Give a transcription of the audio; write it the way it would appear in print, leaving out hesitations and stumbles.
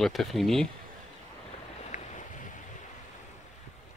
Relatively new.